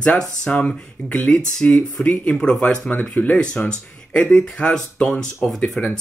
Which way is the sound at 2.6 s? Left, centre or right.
Left.